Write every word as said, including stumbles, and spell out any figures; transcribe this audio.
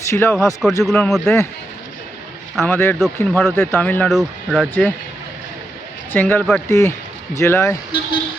শিলা ভাস্কর্যগুলোর মধ্যে আমাদের দক্ষিণ ভারতের তামিলনাড়ু রাজ্যে চেঙ্গালপাট্টি জেলায়।